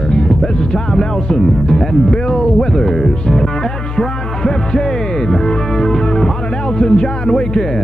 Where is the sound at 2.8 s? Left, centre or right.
Centre.